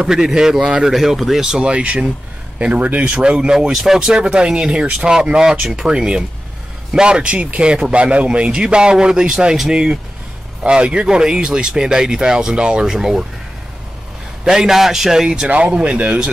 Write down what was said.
Carpeted headliner to help with insulation and to reduce road noise. Folks, everything in here is top notch and premium. Not a cheap camper by no means. You buy one of these things new, you're going to easily spend $80,000 or more. Day-night shades and all the windows.